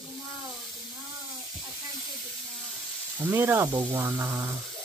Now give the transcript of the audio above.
घुमाओ घुमाओ, ओ मेरा भगवान।